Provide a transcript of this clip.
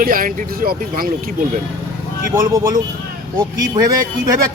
INTTUC office ভাঙলো, কি বলবেন? কি বলবো বলুন, ও কি ভেবে।